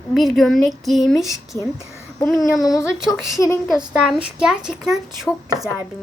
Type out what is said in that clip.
Bir gömlek giymiş ki bu minyonumuzu çok şirin göstermiş. Gerçekten çok güzel bir